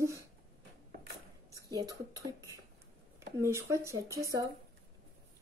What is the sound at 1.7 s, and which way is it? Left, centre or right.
Speech, centre.